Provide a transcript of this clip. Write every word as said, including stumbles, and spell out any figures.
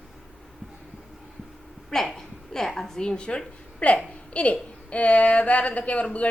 Play, അല്ലേ? Azeem should play. ഇനി വേറെ എന്തൊക്കെ വെർബുകൾ?